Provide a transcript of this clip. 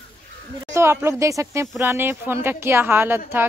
तो आप लोग देख सकते हैं पुराने फ़ोन का क्या हालत था।